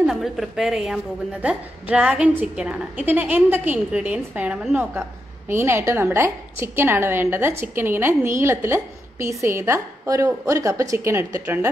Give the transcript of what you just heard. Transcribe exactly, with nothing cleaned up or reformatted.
നമ്മൾ പ്രിപ്പയർ ചെയ്യാൻ പോകുന്നത് ഡ്രാഗൺ ചിക്കനാണ്. ഇതിന് എന്തൊക്കെ ഇൻഗ്രീഡിയൻസ് വേണമെന്ന് നോക്കാം. മെയിനായിട്ട് നമ്മുടെ ചിക്കനാണ് വേണ്ടത്. ചിക്കൻ ഇങ്ങനെ നീളത്തിൽ പീസ് ചെയ്ത ഒരു ഒരു കപ്പ് ചിക്കൻ എടുത്തിട്ടുണ്ട്.